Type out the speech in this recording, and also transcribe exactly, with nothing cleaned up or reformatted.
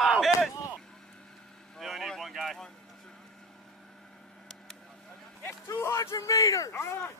Miss! You only need one guy. It's two hundred meters! All right.